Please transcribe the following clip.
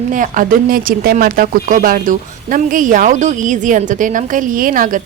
ಅದನ್ನೇ ಚಿಂತೆ ಮಾಡ್ತಾ ಕುತ್ಕೋಬಾರ್ದು. ನಮಗೆ ಯಾವುದು ಈಸಿ ಅನ್ಸುತ್ತೆ, ನಮ್ಮ ಕೈಲಿ ಏನಾಗುತ್ತೆ.